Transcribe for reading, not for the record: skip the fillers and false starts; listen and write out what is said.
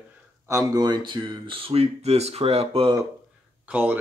I'm going to sweep this crap up, call it